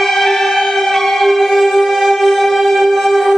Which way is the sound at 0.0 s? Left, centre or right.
Centre.